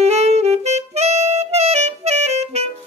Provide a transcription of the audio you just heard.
(no speech)